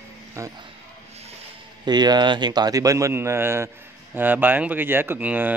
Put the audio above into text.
Đấy. Thì hiện tại thì bên mình bán với cái giá cực.